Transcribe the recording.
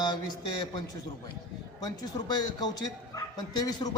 20 ते 25 रुपये, 25 रुपये कवचित, पण 23 रुपये.